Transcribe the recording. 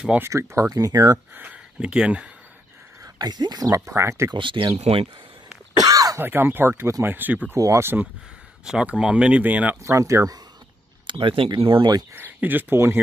Off-street parking here. And again, I think from a practical standpoint, like I'm parked with my super cool, awesome soccer mom minivan up front there. But I think normally you just pull in here.